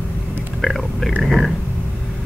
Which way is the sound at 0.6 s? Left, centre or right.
Centre.